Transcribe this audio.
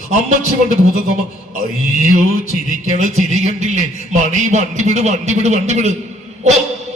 അമ്മച്ചി കൊണ്ട് ഭൂതത്തമ്മ അയ്യോ ചിരിക്കണ ചിരി കണ്ടില്ലേ, മണി വണ്ടി വിട് വണ്ടി വിട് വണ്ടി വിട്. ഓ.